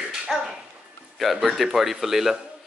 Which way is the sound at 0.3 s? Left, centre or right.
Centre.